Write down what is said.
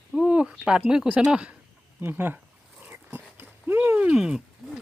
อู้ปาดมือกูซะเนาะ